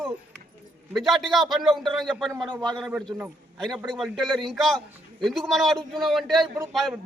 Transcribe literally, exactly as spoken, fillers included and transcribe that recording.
మెజార్టీగా పనిలో ఉంటారని చెప్పని మనం వాదన పెడుతున్నాం. అయినప్పటికీ వాళ్ళు ఇంటలేరు. ఇంకా ఎందుకు మనం అడుగుతున్నాం అంటే ఇప్పుడు.